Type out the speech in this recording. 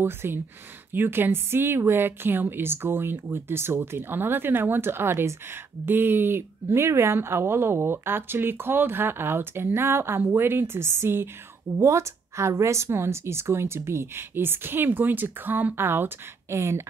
Thing. You can see where Kim is going with this whole thing. Another thing I want to add is the Miriam Awolowo actually called her out, and now I'm waiting to see what her response is going to be. Is Kim going to come out and